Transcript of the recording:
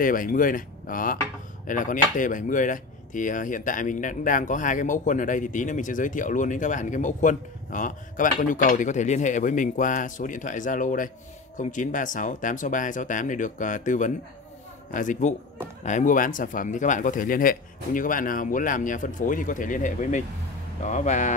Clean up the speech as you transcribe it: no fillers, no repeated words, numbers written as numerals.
ST70 này. Đó, đây là con ST70 đây. Thì hiện tại mình đang có hai cái mẫu khuôn ở đây, thì tí nữa mình sẽ giới thiệu luôn đến các bạn cái mẫu khuôn. Đó, các bạn có nhu cầu thì có thể liên hệ với mình qua số điện thoại Zalo đây, 0936 863 268 để được tư vấn dịch vụ. Đấy, mua bán sản phẩm thì các bạn có thể liên hệ, cũng như các bạn nào muốn làm nhà phân phối thì có thể liên hệ với mình. Đó, và.